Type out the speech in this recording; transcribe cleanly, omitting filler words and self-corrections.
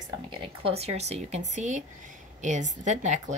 I'm gonna get it close here so you can see, is the necklace.